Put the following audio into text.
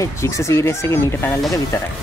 Gixxer series එකේ metre panel එක විතරයි.